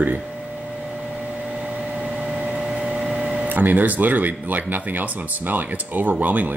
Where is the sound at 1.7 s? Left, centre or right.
Right.